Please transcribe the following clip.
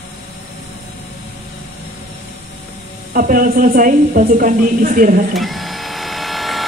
Apel selesai, pasukan diistirahatkan.